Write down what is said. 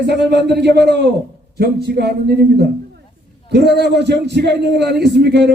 세상을 만드는 게 바로 정치가 하는 일입니다. 그러라고 정치가 있는 것 아니겠습니까, 여러분?